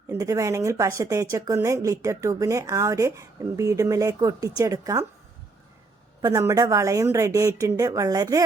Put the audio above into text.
എന്നിട്ട് വേണമെങ്കിൽ പശ തേച്ചൊക്കെ ഒന്ന് ഗ്ലിറ്റർ ട്യൂബിനെ ആ ഒരു ബീഡുമിലേക്ക് ഒട്ടിച്ചെടുക്കാം. അപ്പോൾ നമ്മുടെ വളയും റെഡി ആയിട്ടുണ്ട്. വളരെ